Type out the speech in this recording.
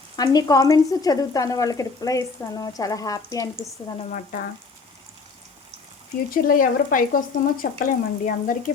అన్ని కామెంట్స్ చదువుతాను, వాళ్ళకి రిప్లై ఇస్తాను. చాలా హ్యాపీ అనిపిస్తుంది అనమాట. ఫ్యూచర్లో ఎవరు పైకి వస్తామో చెప్పలేమండి, అందరికీ.